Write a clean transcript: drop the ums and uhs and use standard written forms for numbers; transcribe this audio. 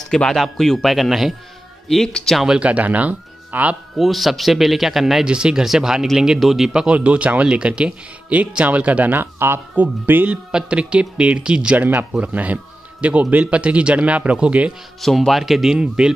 के बाद आपको ये उपाय करना है, एक चावल का दाना आपको सबसे पहले क्या करना है, जैसे घर से बाहर निकलेंगे 2 दीपक और 2 चावल लेकर के एक चावल का दाना आपको बेलपत्र के पेड़ की जड़ में आपको रखना है। देखो बेलपत्र की जड़ में आप रखोगे सोमवार के दिन बेल।